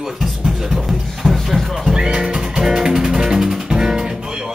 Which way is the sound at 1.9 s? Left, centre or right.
Centre.